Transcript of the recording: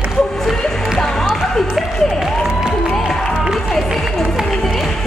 공주를 너무 귀찮게 해. 근데 우리 잘생긴 용사님들은.